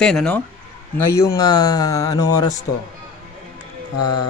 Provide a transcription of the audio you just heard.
Ano? Ngayong anong oras to?